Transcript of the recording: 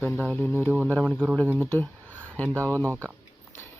അപ്പോൾ എന്തായാലും ഇനി ഒരു 1.5 മണിക്കൂർ കൂടി നിന്നിട്ട് എന്താവും നോക്കാം.